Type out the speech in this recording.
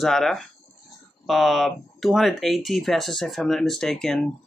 Lazada. 280 pesos if I'm not mistaken.